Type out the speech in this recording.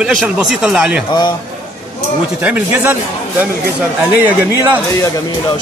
القشرة البسيطة اللي عليها. وتتعمل جزل. تعمل جزل. آلية جميلة. آلية جميلة.